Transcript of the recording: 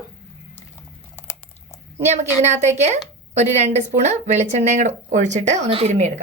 ഇനി നമുക്ക് ഇതിനകത്തേക്ക് ഒരു 2 സ്പൂണ് വെളിച്ചെണ്ണയും കൂടെ ഒഴിച്ചിട്ട് ഒന്ന് തിരുമ്മിയെടുക്കാം.